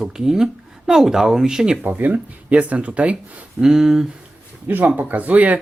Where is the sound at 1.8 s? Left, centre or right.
Right.